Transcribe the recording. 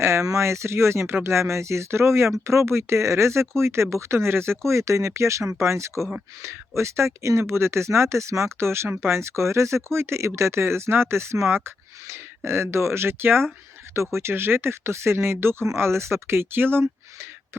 Має серйозні проблеми зі здоров'ям. Пробуйте, ризикуйте, бо хто не ризикує, той не п'є шампанського. Ось так і не будете знати смак того шампанського. Ризикуйте і будете знати смак до життя. Хто хоче жити, хто сильний духом, але слабкий тілом.